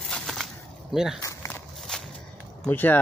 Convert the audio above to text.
Mira, mucha.